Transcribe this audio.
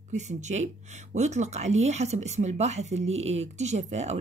Crescent shape، ويطلق عليه حسب اسم الباحث اللي اكتشفه أو.